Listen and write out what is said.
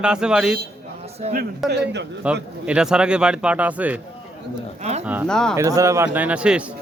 আছে বাড়ির? এটা ছাড়া কি বাড়ির পাট আছে? হ্যাঁ। এটা ছাড়া পাট নাই না, শেষ।